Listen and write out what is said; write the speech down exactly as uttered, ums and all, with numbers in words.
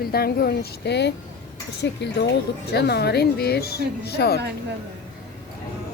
Görünüşte bu şekilde oldukça narin bir şort.